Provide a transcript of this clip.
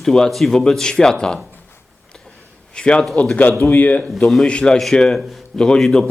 Sytuacji wobec świata. Świat odgaduje, domyśla się, dochodzi do